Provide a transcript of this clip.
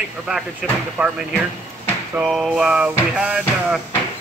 We're back at shipping department here. So we had